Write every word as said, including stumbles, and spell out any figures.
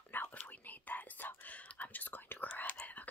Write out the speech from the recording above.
Know if we need that, so I'm just going to grab it. Okay.